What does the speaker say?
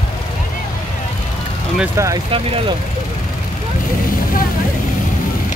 ¿Dónde está? Ahí está, míralo.